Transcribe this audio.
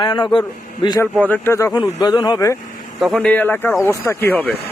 নয়ানগর বিশাল প্রজেক্টটা যখন উদ্বোধন হবে তখন এই এলাকার অবস্থা কি হবে।